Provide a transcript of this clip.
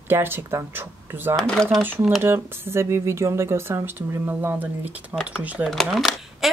Gerçekten çok güzel. Zaten şunları size bir videomda göstermiştim. Rimmel London likit mat rujlarını.